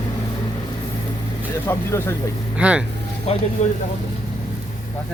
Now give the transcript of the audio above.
এই যে সব জিরো সাইজ ভাই। হ্যাঁ। কয় কেজি করে দেখো তো?